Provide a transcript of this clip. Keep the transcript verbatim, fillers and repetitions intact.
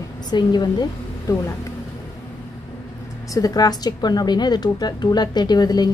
So இங்கே வந்து two lakh. So இதை கிராஸ் செக் பண்ணோம் அப்படின்னா இது two two lakh thirty வருது இல்லைங்களா?